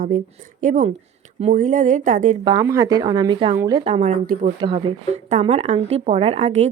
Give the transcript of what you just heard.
হবে এবং মহিলাদের তাদের বাম হাতের অনামিকা আঙুলে তামার আংটি পরতে হবে। তামার আংটি পরার আগে।